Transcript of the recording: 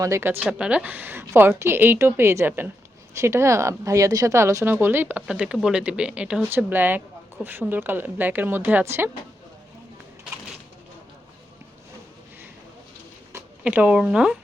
আমাদের কাছে আপনারা 48ও পেয়ে যাবেন। সেটা ভাইয়াদের সাথে আলোচনা করলেই আপনাদেরকে বলে দিবে। এটা হচ্ছে ব্ল্যাক, খুব সুন্দর কালার, ব্ল্যাকের মধ্যে আছে। এটা ওড়না।